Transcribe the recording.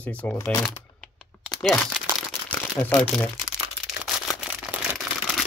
Sort of thing. Yes, let's open it.